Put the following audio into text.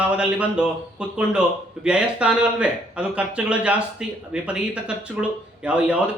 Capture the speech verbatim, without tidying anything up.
ಭಾವದಲ್ಲಿ ಬಂದು ಕುತ್ಕೊಂಡು ವ್ಯಯಸ್ಥಾನ ಅಲ್ವೇ ಅದು, ಖರ್ಚುಗಳು ಜಾಸ್ತಿ, ವಿಪರೀತ ಖರ್ಚುಗಳು, ಯಾವ ಯಾವ್ದು.